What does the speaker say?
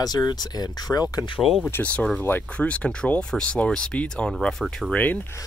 Hazards and trail control, which is sort of like cruise control for slower speeds on rougher terrain.